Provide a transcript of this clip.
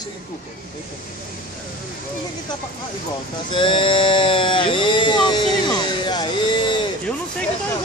Igual, tá certo. Eu não sei não. Aê. Eu não sei que tá.